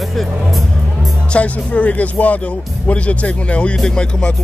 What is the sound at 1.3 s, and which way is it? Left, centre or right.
A man's voice, left.